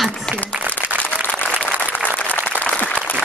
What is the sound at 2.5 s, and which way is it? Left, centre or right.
Applause, right.